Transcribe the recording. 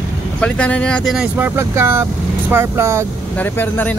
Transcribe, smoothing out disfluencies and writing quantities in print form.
Palitan na natin ang spark plug cap, spark plug, na-repair na rin.